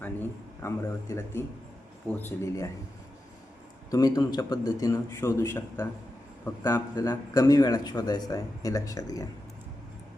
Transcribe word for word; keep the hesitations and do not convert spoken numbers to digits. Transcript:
आणि अमरावतीला ती पोहोचलेली आहे. तुम्ही तुमच्या पद्धतीनं शोधू शकता, फक्त आपल्याला कमी वेळात शोधायचं आहे हे लक्षात घ्या.